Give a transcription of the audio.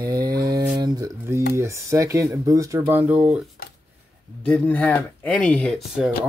And the second booster bundle didn't have any hits, so